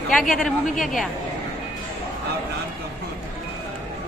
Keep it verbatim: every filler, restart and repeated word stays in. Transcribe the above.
क्या गया तेरे मुंह में, क्या गया?